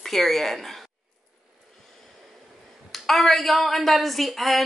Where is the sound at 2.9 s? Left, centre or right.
Centre.